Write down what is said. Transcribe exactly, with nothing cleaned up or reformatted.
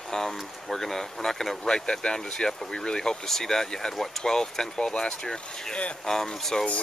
Um, we're gonna we're not gonna write that down just yet, but we really hope to see that. You had what, twelve, ten, twelve last year? Yeah. Um, so.